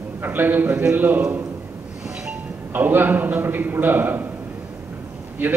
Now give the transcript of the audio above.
అట్లాగే ప్రజల్లో అవగాహన ఉన్నప్పటికీ కూడా.